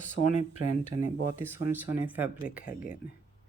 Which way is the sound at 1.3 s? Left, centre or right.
Centre.